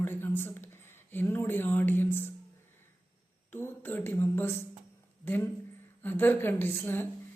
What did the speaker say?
என்னுடைய கான்செப்ட், என்னுடைய audience 230 members, then other கண்ட்ரீஸில்.